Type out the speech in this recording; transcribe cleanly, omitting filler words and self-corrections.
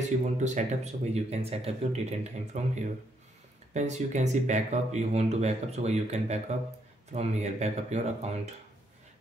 You want to set up, so you can set up your date and time from here. Friends, you can see backup, you want to backup, so you can backup from here, backup your account.